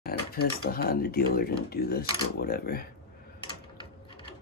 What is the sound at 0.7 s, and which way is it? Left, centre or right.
Speech, left.